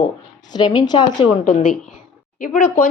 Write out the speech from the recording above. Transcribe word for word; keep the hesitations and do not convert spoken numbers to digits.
శ్రమించాల్సి ఉంటుంది. ఇప్పుడు.